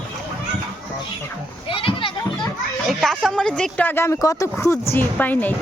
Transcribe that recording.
এই কাঁচামরিচ একটু আগে আমি কত খুঁজছি পাই নাই।